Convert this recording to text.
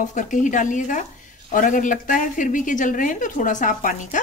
Of करके ही डालिएगा। और अगर लगता है फिर भी कि जल रहे हैं तो थोड़ा सा आप पानी का।